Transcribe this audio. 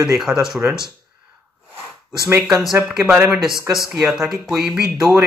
देखा था स्टूडेंट्स, उसमें एक कंसेप्ट के बारे में डिस्कस किया था कि कोई भी दो।